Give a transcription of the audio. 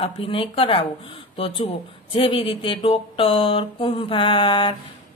અભિનય કરાવો. તો જુઓ, જેવી રીતે ડોક્ટર, કુંભાર.